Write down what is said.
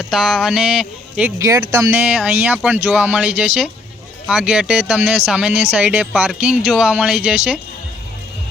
હતા અને એક ગેટ તમને અહીંયા પણ જોવા મળી જશે. આ ગેટે તમને સામેની સાઈડે પાર્કિંગ જોવા મળી જશે.